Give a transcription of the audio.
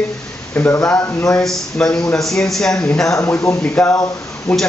En verdad no hay ninguna ciencia ni nada muy complicado. Mucha